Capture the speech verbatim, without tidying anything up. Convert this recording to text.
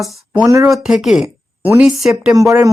পনেরো থেকে উনিশ সেপ্টেম্বরের।